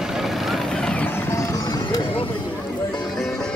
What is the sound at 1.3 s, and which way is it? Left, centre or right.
Music, left.